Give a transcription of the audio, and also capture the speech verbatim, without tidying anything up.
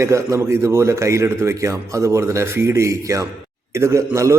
നമുക്ക് ഇതുപോലെ കയ്യിലെടുത്ത് വെക്കാം, അതുപോലെ തന്നെ ഫീഡ് ചെയ്യിക്കാം. ഇതൊക്കെ നല്ല.